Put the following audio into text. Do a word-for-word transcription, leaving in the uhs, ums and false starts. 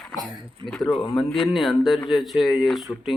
મિત્રો, મંદિરની અંદર જે છે એ શૂટિંગ.